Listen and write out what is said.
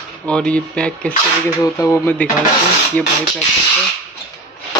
और ये पैक किस तरीके से होता है वो मैं दिखा देता हूँ। ये भाई पैक करता है।